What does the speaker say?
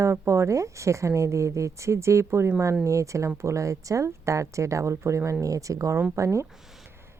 দেওয়ার পরে সেখানে দিয়ে দিচ্ছি যেই পরিমাণ নিয়েছিলাম পোলাওয়ের চাল তার চেয়ে ডাবল পরিমাণ নিয়েছি গরম পানি।